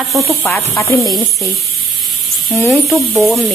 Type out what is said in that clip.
4.4, 4,5, não sei. Muito boa mesmo.